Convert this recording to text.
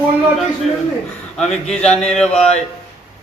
আমি কি জানি রে ভাই।